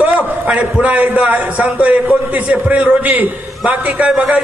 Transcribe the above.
आणि पुन्हा एकदा सांगतो, 29 एप्रिल रोजी बाकी काय बघायचं.